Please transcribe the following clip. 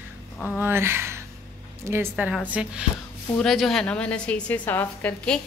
और ये इस तरह से पूरा जो है ना मैंने सही से साफ़ करके।